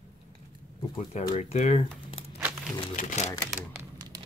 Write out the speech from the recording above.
We'll put that right there. And the packaging.